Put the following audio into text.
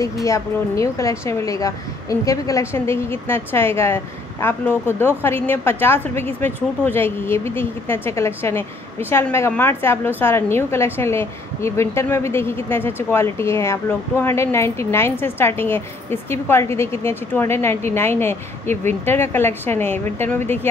देखिए आप लोग न्यू कलेक्शन मिलेगा। इनके भी कलेक्शन देखिए कितना अच्छा आएगा। आप लोगों को दो खरीदने में 50 रुपये की इसमें छूट हो जाएगी। ये भी देखिए कितना अच्छा कलेक्शन है। विशाल मेगा मार्ट से आप लोग सारा न्यू कलेक्शन लें। ये विंटर में भी देखिए कितने अच्छे अच्छे क्वालिटी है। आप लोग 299 से स्टार्टिंग है। इसकी भी क्वालिटी देखिए कितनी अच्छी 299 है। ये विंटर का कलेक्शन है। विंटर में भी देखिए।